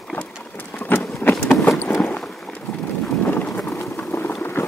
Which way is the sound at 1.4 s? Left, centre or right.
Left.